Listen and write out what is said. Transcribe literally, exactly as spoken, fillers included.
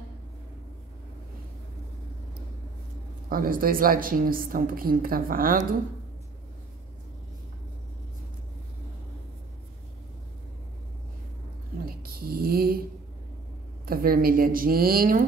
Olha, os dois ladinhos estão um pouquinho encravado. Olha aqui, tá vermelhadinho.